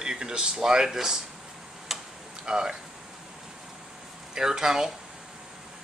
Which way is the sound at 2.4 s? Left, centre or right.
Centre.